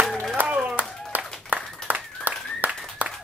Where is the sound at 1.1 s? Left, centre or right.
Right.